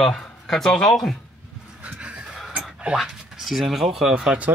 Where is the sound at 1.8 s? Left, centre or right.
Right.